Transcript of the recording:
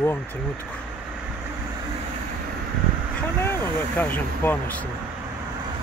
U ovom trenutku. Pa ne mogu da kažem ponosno.